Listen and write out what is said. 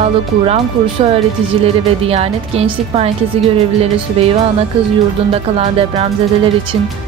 Bağlı Kur'an kursu öğreticileri ve Diyanet Gençlik Merkezi görevlileri Süveybe Ana Kız Yurdu'nda kalan depremzedeler için